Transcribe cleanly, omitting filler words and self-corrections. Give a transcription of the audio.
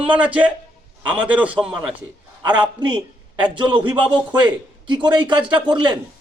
সম্মান আছে, আমাদেরও সম্মান আছে। আর আপনি একজন অভিভাবক হয়ে কি করে এই কাজটা করলেন?